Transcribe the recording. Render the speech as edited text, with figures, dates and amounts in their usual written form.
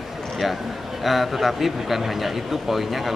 Ya, tetapi bukan hanya itu poinnya. Kalau